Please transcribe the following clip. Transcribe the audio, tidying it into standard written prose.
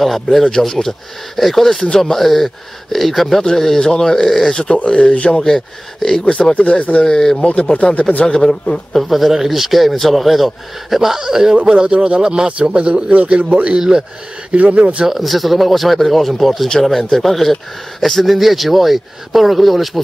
Calabria, hai ragione, scusa. E adesso insomma il campionato secondo me è sotto, diciamo che in questa partita è stata molto importante, penso anche per vedere anche gli schemi, insomma, credo. Ma voi l'avete lavorato al massimo, penso, credo che il Romeo non sia stato mai, quasi mai pericoloso in porta, sinceramente, anche se essendo in 10 voi, poi non ho capito con l'espulsione.